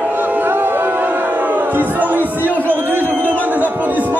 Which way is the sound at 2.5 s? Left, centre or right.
Right.